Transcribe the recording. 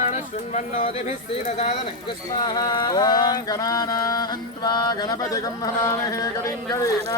శృణ్వన్నోతిభిః సీదసాదనం స్వాహా. ఓం గణానాం త్వా గణపతిగం హవామహే కవిం కవీనా.